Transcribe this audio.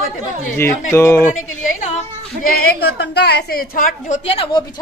जी, तो बनाने के लिए ही ना ये एक तंगा ऐसे छाट जो होती है ना, वो बिछा।